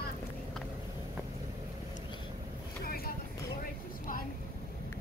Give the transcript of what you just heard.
Sorry, got the floor. It's just one.